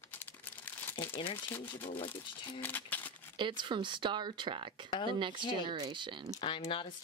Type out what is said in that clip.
An interchangeable luggage tag. It's from Star Trek, The Next Generation. I'm not a